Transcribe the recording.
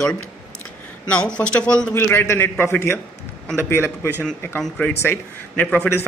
Now first of all, we'll write the net profit here on the PL appropriation account credit side. Net profit is